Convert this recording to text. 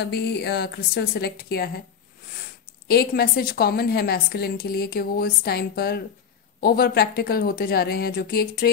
अभी crystal select किया है। एक मैसेज कॉमन है मैस्कुलिन के लिए कि वो इस टाइम पर ओवर प्रैक्टिकल होते जा रहे हैं, जो कि एक।